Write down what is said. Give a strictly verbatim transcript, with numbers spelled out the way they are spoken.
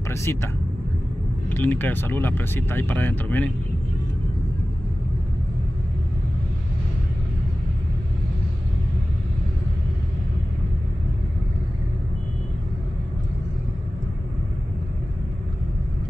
Presita. Clínica de Salud La Presita, ahí para adentro, miren.